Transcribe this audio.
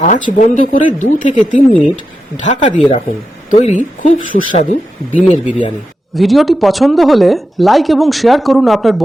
আঁচ বন্ধ করে 2 থেকে 3 মিনিট ঢাকা দিয়ে রাখুন। তৈরি খুব সুস্বাদু ডিমের বিরিয়ানি। ভিডিওটি পছন্দ হলে লাইক এবং শেয়ার করুন আপনার।